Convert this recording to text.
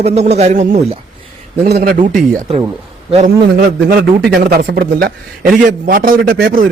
ബന്ധങ്ങളോ കാര്യങ്ങളൊന്നുമില്ല. നിങ്ങൾ നിങ്ങളുടെ ഡ്യൂട്ടി ചെയ്യുക, അത്രേ ഉള്ളൂ. വേറെ ഒന്നും നിങ്ങളുടെ ഡ്യൂട്ടി ഞങ്ങൾ തടസ്സപ്പെടുത്തുന്നില്ല. എനിക്ക് water authority paper.